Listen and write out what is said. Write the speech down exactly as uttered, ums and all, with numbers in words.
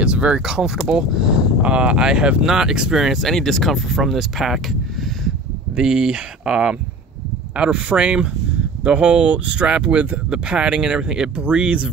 It's very comfortable. Uh, I have not experienced any discomfort from this pack. The um, outer frame, the whole strap with the padding and everything, it breathes.